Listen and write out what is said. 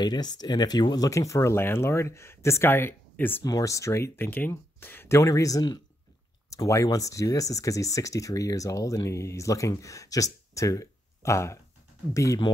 And if you're looking for a landlord, this guy is more straight thinking. The only reason why he wants to do this is because he's 63 years old and he's looking just to be more.